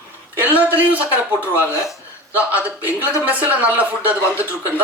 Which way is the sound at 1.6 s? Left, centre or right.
Left.